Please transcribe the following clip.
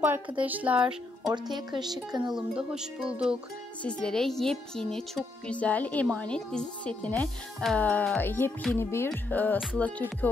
Arkadaşlar, Ortaya Karışık kanalımda hoş bulduk. Sizlere yepyeni çok güzel Emanet dizi setine yepyeni bir Sıla Türkoğlu.